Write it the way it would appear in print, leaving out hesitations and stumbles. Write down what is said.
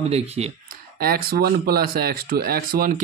अब देखिए x1 plus x2, x1।